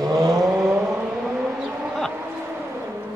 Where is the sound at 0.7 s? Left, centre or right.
Centre.